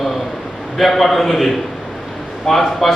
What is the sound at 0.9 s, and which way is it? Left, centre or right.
A man's voice, centre.